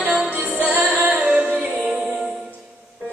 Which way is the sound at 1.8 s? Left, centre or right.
Centre.